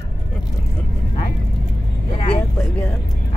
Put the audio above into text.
Đấy. Đây này. Biết, tự biết.